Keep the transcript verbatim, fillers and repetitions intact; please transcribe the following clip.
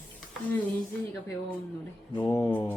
응, 이진이가 배워온 노래. 오.